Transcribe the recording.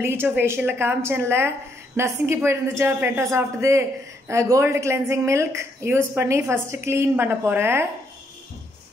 ப்ளீச்சோ ஃபேஷியலில் காமிச்சேன்ல, நசுங்கி போயிருந்துச்சா பென்டாசாஃப்ட்து gold cleansing milk use பண்ணி first clean பண்ண போகிறேன்.